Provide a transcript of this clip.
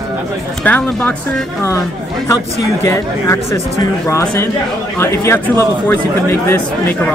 Battlin Boxer helps you get access to Rosin. If you have two level 4s, you can make a